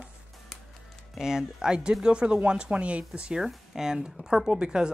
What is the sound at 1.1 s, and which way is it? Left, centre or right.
Speech, centre.